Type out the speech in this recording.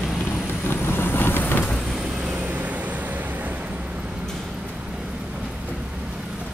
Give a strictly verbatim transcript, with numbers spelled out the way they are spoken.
(no speech)